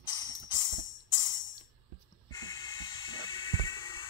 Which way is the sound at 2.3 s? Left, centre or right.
Centre.